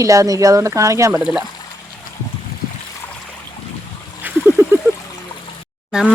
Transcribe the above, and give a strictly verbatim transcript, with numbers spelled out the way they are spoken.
ഇല്ലാതെ നിൽക്കുക, അതുകൊണ്ട് കാണിക്കാൻ പറ്റത്തില്ല.